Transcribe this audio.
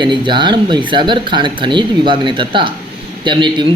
તેની જાણ મહીસાગર ખાણ ખનીજ વિભાગને થતાં તેમની ટીમ.